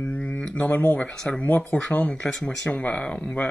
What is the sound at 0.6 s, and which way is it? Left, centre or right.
Speech, left.